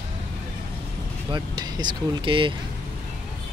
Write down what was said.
But school के।